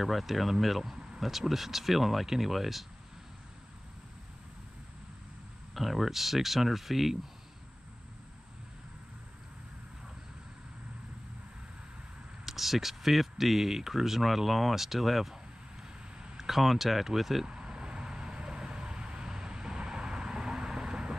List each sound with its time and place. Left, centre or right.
0.0 s speech: centre
5.8 s speech: centre
12.4 s speech: centre
16.4 s speech: centre
17.5 s vehicle: centre